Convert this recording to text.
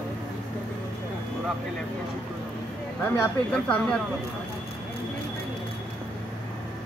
थोड़ा आपके लेफ्ट में शिफ्ट हो जाओ। मैम यहाँ पे एकदम सामने आपके।